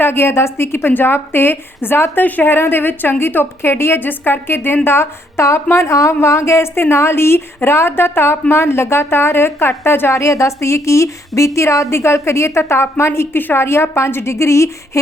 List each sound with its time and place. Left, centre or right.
0.0 s a woman's voice: left
10.1 s a woman's voice: left